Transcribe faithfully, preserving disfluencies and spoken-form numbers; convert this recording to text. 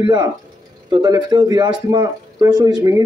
Δουλειά. Το τελευταίο διάστημα τόσο η Σμηνή.